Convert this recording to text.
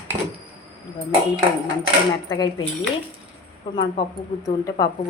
మెదిగిపోయింది, మంచిగా మెత్తగా అయిపోయింది. ఇప్పుడు మనం పప్పు గుత్తు ఉంటే పప్పు.